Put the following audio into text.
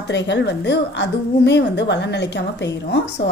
மாத்திரைகள் வந்து அதுவுமே வந்து பலனளிக்காமல் போயிடும். ஸோ.